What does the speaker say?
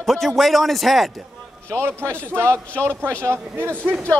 Put your weight on his head. Shoulder pressure, Doug. Shoulder pressure. Need a sweep, Joe.